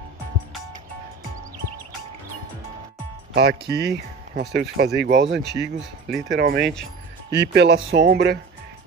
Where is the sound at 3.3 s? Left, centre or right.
Right.